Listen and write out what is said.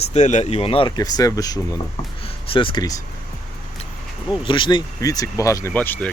Стеля, і онарки, все безшумно. Все скрізь. Ну, зручний відсік багажний, бачите.